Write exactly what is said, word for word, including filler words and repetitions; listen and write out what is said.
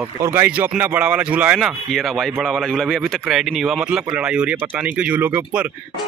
और गाइस जो अपना बड़ा वाला झूला है ना, ये रहा भाई बड़ा वाला झूला भी अभी तक रेडी नहीं हुआ, मतलब लड़ाई हो रही है पता नहीं क्यों झूलों के ऊपर।